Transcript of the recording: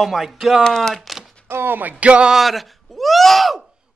Oh my god. Oh my god. Woo!